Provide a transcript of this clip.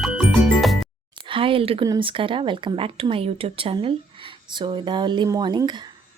Hi, ಎಲ್ರಿಗೂ ನಮಸ್ಕಾರ. Welcome back to my YouTube channel. So ಇದು ಅರ್ಲಿ ಮಾರ್ನಿಂಗ್.